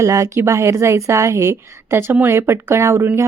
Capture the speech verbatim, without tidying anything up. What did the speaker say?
की बाहेर जायचं आहे, त्याच्यामुळे पटकन आवरून घ्या.